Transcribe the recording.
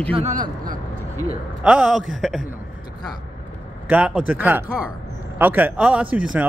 No, not to here. Oh, okay. You know, the cop. Got oh, the cop. Car. Okay. Oh, I see what you're saying.